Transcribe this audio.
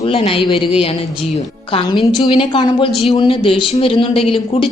ായി വരികയാണ് ജിയൂൺ. കാങ് മിൻജുവിനെ കാണുമ്പോൾ ജിയൂണിന് ദേഷ്യം വരുന്നുണ്ടെങ്കിലും കുടി.